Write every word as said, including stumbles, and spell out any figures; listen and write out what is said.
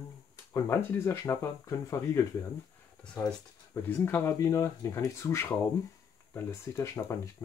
Und manche dieser Schnapper können verriegelt werden. Das heißt, bei diesem Karabiner, den kann ich zuschrauben, dann lässt sich der Schnapper nicht mehr.